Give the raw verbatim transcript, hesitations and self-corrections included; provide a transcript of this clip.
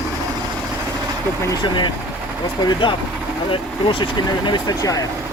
Тут мені ще не розповідав, але трошечки не, не вистачає.